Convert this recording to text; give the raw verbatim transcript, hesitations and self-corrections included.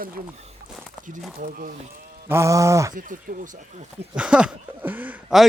좀 기름이 버거운 아, 그래서 또 똥을 싸고. 아.